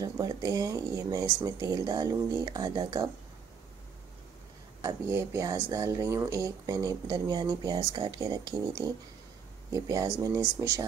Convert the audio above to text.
बढ़ते हैं। ये मैं इसमें तेल डालूँगी आधा कप। अब ये प्याज डाल रही हूँ, एक मैंने दरमियानी प्याज काट के रखी हुई थी, ये प्याज मैंने इसमें।